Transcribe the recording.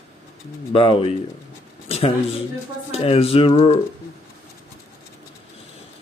Bah oui. 15, 2 fois 5. 15 euros.